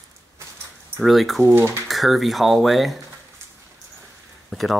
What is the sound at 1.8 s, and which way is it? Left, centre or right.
Speech, centre.